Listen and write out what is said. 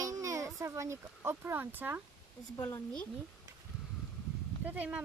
Inny sawonik oprąca z Bolonii. Tutaj mamy.